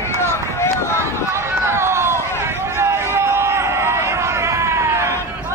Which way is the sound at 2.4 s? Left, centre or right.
Right.